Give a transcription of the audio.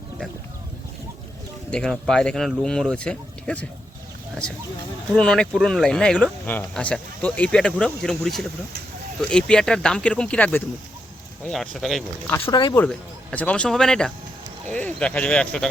দেখো, দেখে নাও, পায়ে দেখে নাও লোমও রয়েছে, ঠিক আছে। আচ্ছা, পুরনো, অনেক পুরনো লাইন না এগুলো? হ্যাঁ। আচ্ছা, তো এই পেয়ারটা ঘুরাও, যেরকম ঘুরিয়েছিলে ঘুরাও। তো এই পেয়ারটার দাম কিরকম কি রাখবে তুমি? ওই 800 টাকাই পড়বে। 800 টাকাই পড়বে। আচ্ছা, কম সম হবে না এটা? এই দেখা যাবে 100 টাকা।